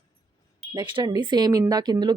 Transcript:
Next అండి, same ఇందాక ఇందులో.